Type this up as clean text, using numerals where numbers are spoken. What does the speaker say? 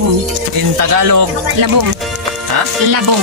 In Tagalog. Labong. Ha? Labong.